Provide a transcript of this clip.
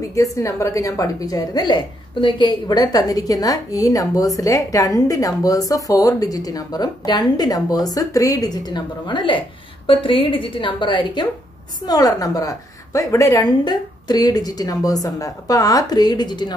Biggest നമ്പറൊക്കെ ഞാൻ പഠിപ്പിച്ചായിരുന്നു അല്ലേ? അപ്പൊ നോക്കിയേ, ഇവിടെ തന്നിരിക്കുന്ന ഈ നമ്പേഴ്സിലെ രണ്ട് നമ്പേഴ്സ് 4 ഡിജിറ്റ് നമ്പറും രണ്ട് നമ്പേഴ്സ് 3 ഡിജിറ്റ് നമ്പറുമാണ് അല്ലേ? അപ്പൊ 3 ഡിജിറ്റ് നമ്പർ ആയിരിക്കും സ്മോളർ നമ്പർ. അപ്പൊ ഇവിടെ രണ്ട് 3 ഡിജിറ്റ് നമ്പേഴ്സ് ഉണ്ട്. അപ്പൊ ആ 3 ഡിജിറ്റ്